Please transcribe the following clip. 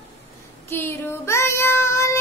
கிருபையால்.